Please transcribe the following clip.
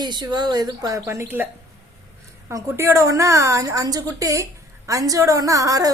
இஷ்யூவாக எதுவும் பண்ணிக்கல. அவன் குட்டியோட ஒன்றா 5 குட்டி, 5ஓட ஒன்றா 6.